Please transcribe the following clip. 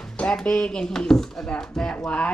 That big, and he's about that wide.